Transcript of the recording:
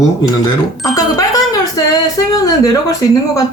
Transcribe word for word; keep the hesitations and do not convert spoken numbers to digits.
있는 대로. 아까 그 빨간 열쇠 쓰면은 내려갈 수 있는 것 같.